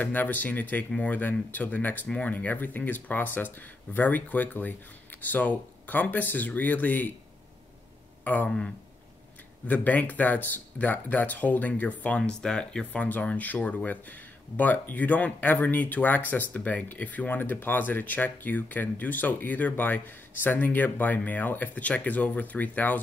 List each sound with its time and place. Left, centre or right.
0.0 s speech: left
8.2 s speech: left
8.5 s speech: centre
9.7 s speech: left
12.2 s speech: centre